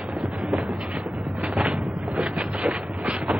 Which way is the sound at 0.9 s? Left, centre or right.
Right.